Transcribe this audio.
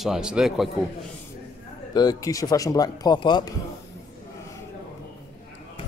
Side, so they're quite cool. The Kissha Fresh and Black pop-up.